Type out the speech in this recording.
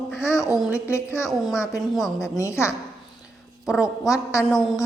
5 องค์เล็กๆ 5 องค์มาเป็นห่วงแบบนี้ค่ะ ปรกวัดอนง